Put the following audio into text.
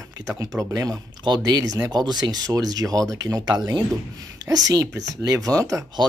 Que tá com problema, qual deles, né? Qual dos sensores de roda que não tá lendo? É simples, levanta, roda.